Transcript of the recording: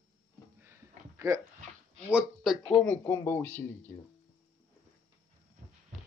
К вот такому комбо-усилителю.